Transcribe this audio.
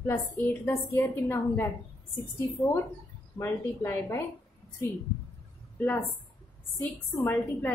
Plus 8 دا square کنا ہوندا ہے؟ 64 multiply by 3 plus 6 multiply.